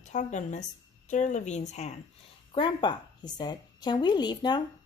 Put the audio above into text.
Tugged on Mr. Levine's hand. "Grandpa," he said, "can we leave now?"